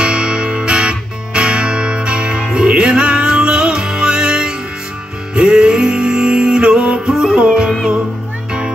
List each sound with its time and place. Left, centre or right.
0.0 s music: right